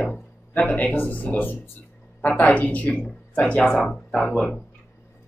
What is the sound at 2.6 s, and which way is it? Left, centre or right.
Speech, left.